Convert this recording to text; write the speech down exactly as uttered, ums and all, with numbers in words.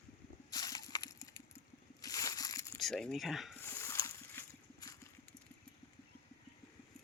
สวยไหมคะ?